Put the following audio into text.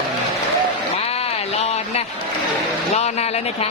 បាទល្អណាស់ល្អណាស់ឥឡូវនេះខាង។